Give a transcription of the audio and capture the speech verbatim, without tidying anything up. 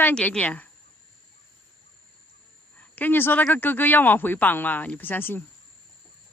一点点。跟你说那个哥哥要往回绑嘛，你不相信。